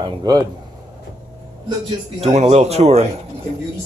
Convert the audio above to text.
I'm good. Look just behind Doing a little tour. You can view the